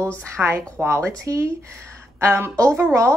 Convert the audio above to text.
High quality. Overall,